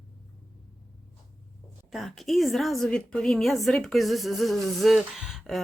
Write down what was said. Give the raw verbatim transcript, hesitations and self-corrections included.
Так, і зразу відповім, я з рибкою з, з, з, з.